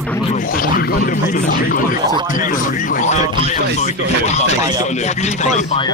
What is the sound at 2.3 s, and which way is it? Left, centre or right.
Speech, left.